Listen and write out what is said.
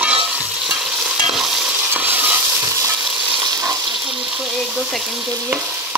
अब हम इसको 1-2 सेकंड के लिए।